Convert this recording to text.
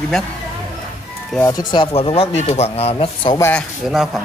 Thì chiếc xe phù hợp cho các bác đi từ khoảng 1m63 đến khoảng.